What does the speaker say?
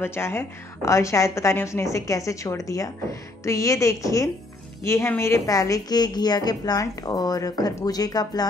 बचा है और शायद पता नहीं उसने इसे कैसे छोड़ दिया। तो ये देखिए, ये है मेरे पहले के घिया के प्लांट और खरबूजे का प्लांट।